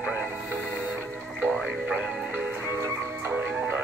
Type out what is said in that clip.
Friend, my friend, I'm.